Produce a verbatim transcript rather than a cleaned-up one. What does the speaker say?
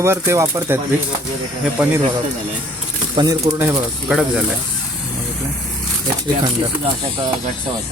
वर ते वापरतात पीठ. हे पनीर बघा, पनीर पूर्ण हे बघा कडक झालं आहे. बघितलं? हे श्रीखंड. सुद्धा असा क- घट्ट होता.